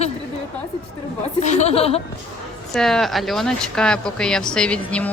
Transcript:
3:19, 4:20. Це Альона чекає, поки я все відзніму.